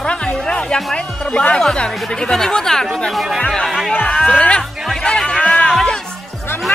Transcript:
Orang akhirnya yang lain terbawa. Ikut-ikutan. Sebenarnya kita yang jadi aja.